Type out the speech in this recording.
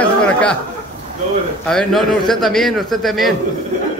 Por acá. A ver, no, usted también, usted también.